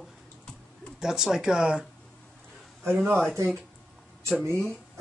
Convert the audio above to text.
That's like I don't know. I think to me,